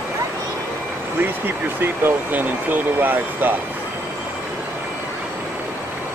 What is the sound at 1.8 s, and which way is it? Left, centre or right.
Speech, right.